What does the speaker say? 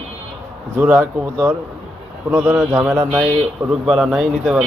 জোড়া কবুতর, কোনো ধরনের ঝামেলা নাই, রোগবালা নাই, নিতে পারবেন।